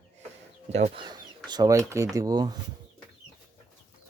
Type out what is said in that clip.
যাও, সবাইকে দিব।